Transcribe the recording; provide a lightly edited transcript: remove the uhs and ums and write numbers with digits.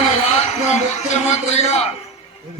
రాష్ట్ర ముఖ్యమంత్రిగా.